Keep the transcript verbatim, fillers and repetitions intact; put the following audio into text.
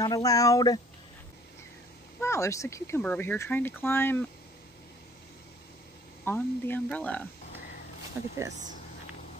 Not allowed. Wow, there's a cucumber over here trying to climb on the umbrella. Look at this.